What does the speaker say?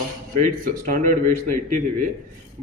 Weights, standard ವೆಯ್ಟ್ಸ್ನ ಇಟ್ಟಿದ್ದೀವಿ.